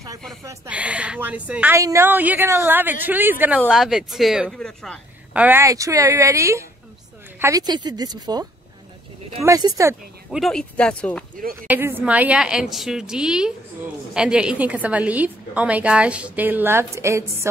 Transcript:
For the first time, everyone is saying. I know, you're gonna love it. Truly's gonna love it too. Give it a try. All right, Truly, are you ready? I'm sorry. Have you tasted this before? My sister, we don't eat that so. This is Maya and Trudy, and they're eating cassava leaf. Oh my gosh, they loved it so.